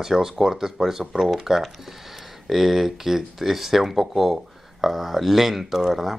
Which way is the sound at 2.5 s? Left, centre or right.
Centre.